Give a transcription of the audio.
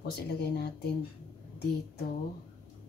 Tapos ilagay natin dito.